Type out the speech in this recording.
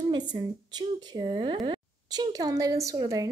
Üzülmesin çünkü onların sorularını